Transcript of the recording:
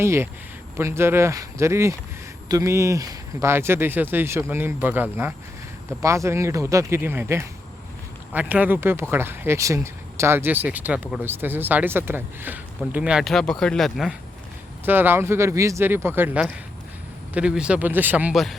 नाही आहे, पण जरी तुम्ही बाहेरच्या देशाच्या हिशोबाने बघाल ना, तर 5 रिंगीट होतात किती माहिती आहे? 18 रुपये पकडा, exchange charges extra पकडो, तसे 17.5 आहे, पण तुम्ही 18 पकडलात ना, तर राऊंड फिगर 20 जरी पकडलात तरी 20 पंचे 100.